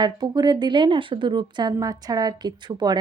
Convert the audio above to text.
আর পুকুরে দিলেই না শুধু রূপচাঁদ মাছ ছাড়া আর কিচ্ছু পড়ে।